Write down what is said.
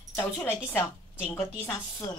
走出來的時候，整個地上濕了。